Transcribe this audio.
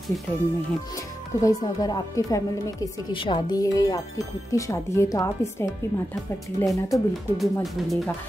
भी ट्रेंड में है। तो गाइस अगर आपके फैमिली में किसी की शादी है या आपकी खुद की शादी है तो आप इस टाइप की माथा पट्टी लेना तो बिल्कुल भी मत भूलिएगा।